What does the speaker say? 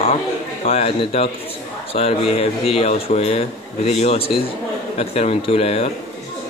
هاي عندنا duct صاير بيها epithelial شوية، epitheliosis أكثر من two layer.